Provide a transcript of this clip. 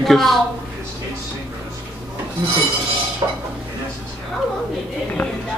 Wow. How long did it?